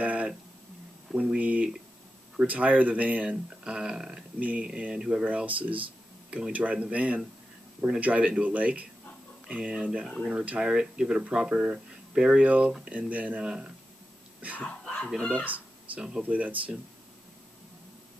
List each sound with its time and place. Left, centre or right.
0.0 s a sound: centre
1.1 s speech: centre
4.4 s speech: right
10.0 s speech: centre
10.3 s speech: right
10.6 s speech: centre
14.6 s a sound: centre
15.1 s speech: centre
15.4 s a sound: right
16.2 s speech: right